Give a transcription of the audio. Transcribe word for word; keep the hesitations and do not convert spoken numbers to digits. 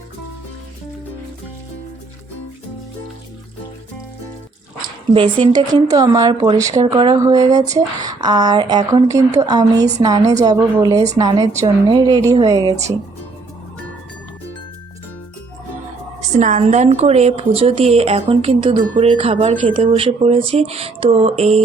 বেসিনটা কিন্তু আমার পরিষ্কার করা হয়ে গেছে, আর এখন কিন্তু আমি স্নানে যাব বলে স্নানের জন্যে রেডি হয়ে গেছি। স্নান দান করে পুজো দিয়ে এখন কিন্তু দুপুরের খাবার খেতে বসে পড়েছি। তো এই।